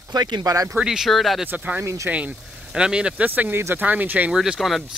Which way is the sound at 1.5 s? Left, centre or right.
Right.